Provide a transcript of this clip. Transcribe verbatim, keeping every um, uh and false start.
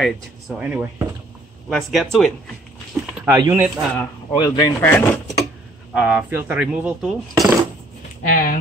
So anyway, let's get to it. Uh, unit uh, oil drain pan, uh, filter removal tool, and